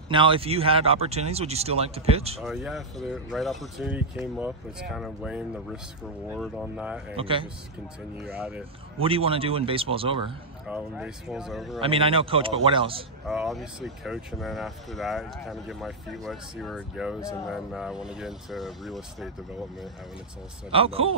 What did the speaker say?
Now, if you had opportunities, would you still like to pitch? Yeah, if the right opportunity came up, it's kind of weighing the risk reward on that and just continue at it. What do you want to do when baseball's over? When baseball's over, I mean, I know coach, but what else? Obviously coach, and then after that, kind of get my feet wet, see where it goes, and then I want to get into real estate development when it's all said and done. Oh, cool.